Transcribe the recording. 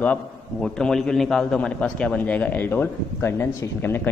दो आप, water molecule निकाल दो, हमारे पास क्या बन जाएगा, एल्डोल कंडेंसेशन। हमने।